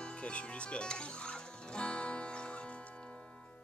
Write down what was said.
Okay, should we just go?